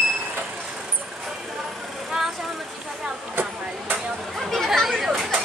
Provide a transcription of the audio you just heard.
那像他们机车这样停两排，里面要怎么？